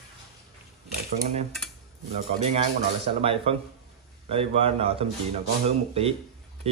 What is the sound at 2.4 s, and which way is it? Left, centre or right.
A man's voice, centre.